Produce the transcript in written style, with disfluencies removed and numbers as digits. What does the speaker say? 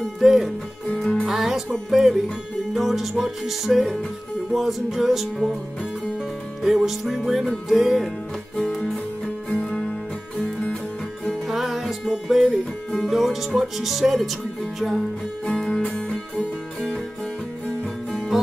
Dead. I asked my baby, you know just what she said. It wasn't just one, it was three women dead. I asked my baby, you know just what she said. It's Creepy John.